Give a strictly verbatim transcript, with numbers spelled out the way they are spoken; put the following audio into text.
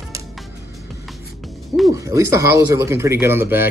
Ooh, at least the holos are looking pretty good on the back.